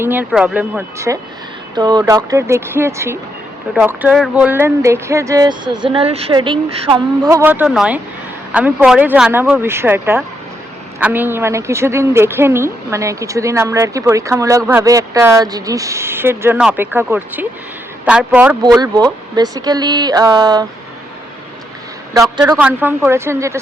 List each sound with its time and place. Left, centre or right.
0.0 s speech: centre
22.1 s speech: centre